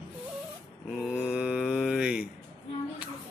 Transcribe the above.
Uy.